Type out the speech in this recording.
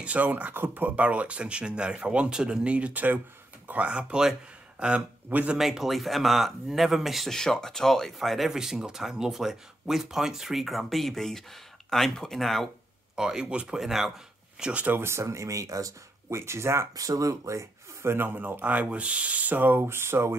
Its own. I could put a barrel extension in there if I wanted and needed to, quite happily. With the Mapleleaf MR, never missed a shot at all. It fired every single time, lovely. With 0.3 gram BBs, I'm putting out, or it was putting out, just over 70 meters, which is absolutely phenomenal. I was so, so